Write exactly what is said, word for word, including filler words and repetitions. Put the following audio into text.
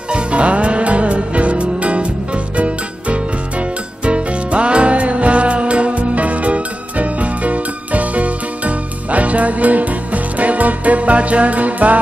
I love you, my love. Baciami, tre volte baciami.